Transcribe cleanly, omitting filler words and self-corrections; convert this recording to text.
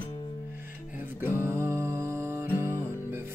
have gone on before.